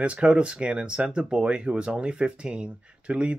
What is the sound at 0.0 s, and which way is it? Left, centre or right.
Speech, right.